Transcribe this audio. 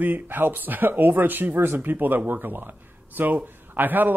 Helps overachievers and people that work a lot. So I've had a